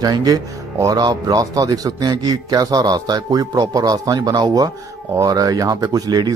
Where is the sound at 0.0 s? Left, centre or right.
Right.